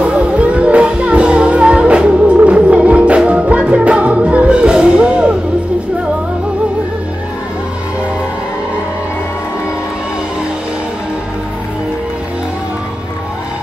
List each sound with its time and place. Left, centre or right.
0.0 s music: right